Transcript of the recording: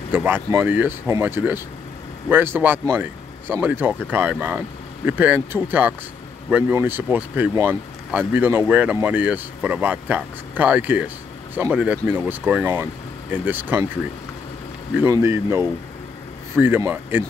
The VAT money is, how much it is. Where's the VAT money? Somebody talk to Kai, man. We're paying two tax when we're only supposed to pay one, and we don't know where the money is for the VAT tax. Kai case. Somebody let me know what's going on in this country. We don't need no freedom of